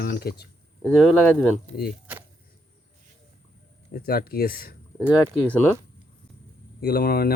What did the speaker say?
কিছু। এই যেভাবে লাগাই দিবেন। জি, এই তো আটকে গেছে। এই যে আটকে গেছে না? এগুলো মনে হয়।